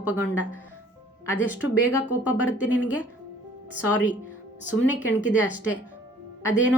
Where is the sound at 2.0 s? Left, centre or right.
Centre.